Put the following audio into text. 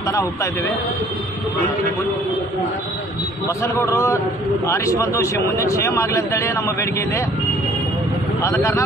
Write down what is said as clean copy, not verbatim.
ತನಕ ಹೋಗ್ತಾ ಇದ್ದೇವೆ. ಬಸನಗೌಡರು ಆರಿಸಿ ಬಂದು ಮುಂದಿನ CM ಆಗಲಿ ಅಂತೇಳಿ ನಮ್ಮ ಬೇಡಿಕೆ ಇದೆ. ಆದ ಕಾರಣ.